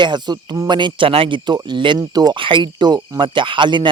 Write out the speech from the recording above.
ಹಸು ತುಂಬಾನೇ ಚೆನ್ನಾಗಿತ್ತು. ಲೆಂತು, ಹೈಟು ಮತ್ತು ಹಾಲಿನ.